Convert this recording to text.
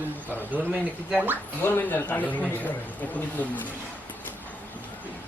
बरोबर. 2 महिने किती झाले? 2 महिने झाले. 2 महिने. 19 2 महिने.